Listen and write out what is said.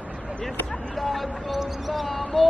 Yes.